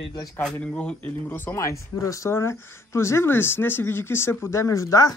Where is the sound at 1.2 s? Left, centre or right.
Left.